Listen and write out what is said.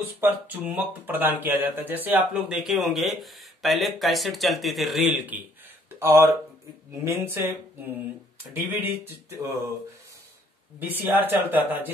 उस पर चुम्बक प्रदान किया जाता है। जैसे आप लोग देखे होंगे पहले कैसेट चलती थी रील की, और मीन से डीवीडी बीसीआर चलता था।